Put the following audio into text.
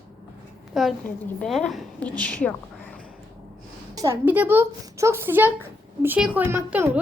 Gördüğünüz gibi hiç yok. Arkadaşlar, bir de bu çok sıcak bir şey koymaktan olur.